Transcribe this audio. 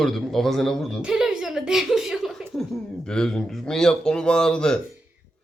Gördüm, kafasına vurdun. Televizyona değmiş olabilir. Televizyon düzgün yap, kolum ağrıdı.